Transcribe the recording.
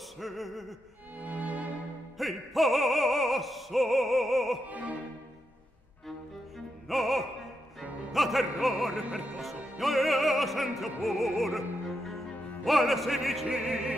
Il passo, no, da terrore percosso, io sento pur, quale sei vicino.